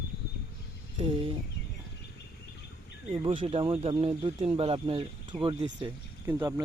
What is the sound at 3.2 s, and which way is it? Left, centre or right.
Speech, right.